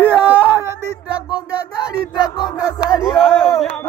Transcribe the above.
Takonga gari, takonga salio.